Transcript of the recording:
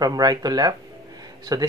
From right to left. So this